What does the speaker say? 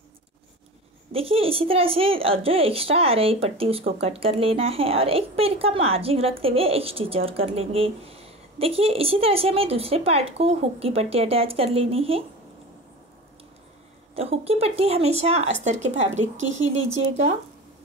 देखिए इसी तरह से और जो एक्स्ट्रा आ रही पट्टी उसको कट कर लेना है और एक पैर का मार्जिन रखते हुए एक स्टिच और कर लेंगे। देखिए इसी तरह से हमें दूसरे पार्ट को हुक की पट्टी अटैच कर लेनी है। तो हुक की पट्टी हमेशा अस्तर के फैब्रिक की ही लीजिएगा।